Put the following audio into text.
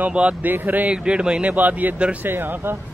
बाद देख रहे हैं, 1-1.5 महीने बाद ये दृश्य है यहाँ का।